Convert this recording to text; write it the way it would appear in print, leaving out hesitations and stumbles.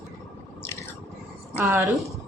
6.